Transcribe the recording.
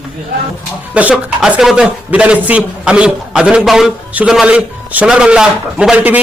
দর্শক, আজকের মতো বিদায় নিচ্ছি। আমি আধুনিক বাউল সুজন মালি, সোনার বাংলা মোবাইল টিভি।